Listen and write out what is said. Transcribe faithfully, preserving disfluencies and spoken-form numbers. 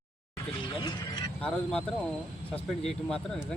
తెలియదు కానీ ఆ రోజు మాత్రం సస్పెండ్ చేయటం మాత్రం నిజంగా.